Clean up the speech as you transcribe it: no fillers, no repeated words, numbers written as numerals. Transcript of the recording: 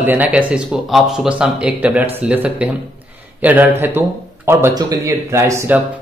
लेना कैसे इसको, आप सुबह शाम एक टैबलेट्स ले सकते हैं, एडल्ट है तो, और बच्चों के लिए ड्राई सिरप।